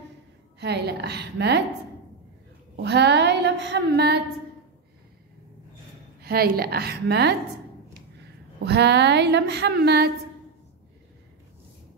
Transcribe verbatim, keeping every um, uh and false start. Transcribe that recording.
هاي لأحمد وهاي لمحمد، هاي لأحمد وهاي لمحمد.